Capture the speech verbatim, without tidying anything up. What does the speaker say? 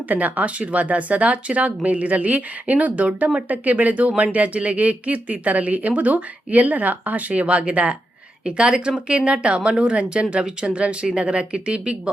ಭಗವಂತನ ಆಶೀರ್ವಾದ ಸದಾ ಚಿರಾಗ್ ಮೇಲಿರಲಿ, ಇನ್ನು ದೊಡ್ಡ ಮಟ್ಟಕ್ಕೆ ಬೆಳೆದು ಮಂಡ್ಯ ಜಿಲ್ಲೆಗೆ ಕೀರ್ತಿ ತರಲಿ ಎಂಬುದು ಎಲ್ಲರ ಆಶಯವಾಗಿದೆ. ಈ ಕಾರ್ಯಕ್ರಮಕ್ಕೆ ನಟ ಮನೋರಂಜನ್ ರವಿಚಂದ್ರನ್, ಶ್ರೀನಗರ ಕಿಟ್ಟಿ, ಬಿಗ್.